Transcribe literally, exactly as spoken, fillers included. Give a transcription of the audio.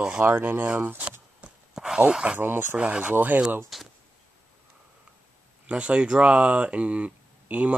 Heart in him. Oh, I almost forgot his little halo. That's how you draw an emo.